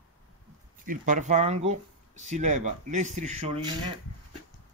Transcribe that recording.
Il parafango, si leva le striscioline.